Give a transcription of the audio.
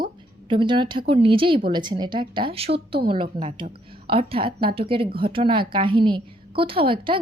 রবীন্দ্রনাথ ঠাকুর নিজেই বলেছেন এটা একটা সত্যমূলক নাটক, অর্থাৎ নাটকের ঘটনা, কাহিনী কোথাও একটা।